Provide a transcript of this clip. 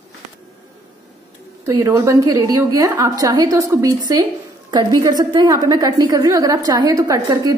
तो ये रोल बन के रेडी हो गया। आप चाहे तो उसको बीच से कट भी कर सकते हैं, यहाँ पे मैं कट नहीं कर रही हूँ। अगर आप चाहे तो कट करके।